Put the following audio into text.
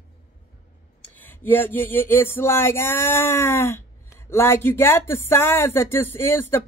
Yeah, it's like, like you got the signs that this is the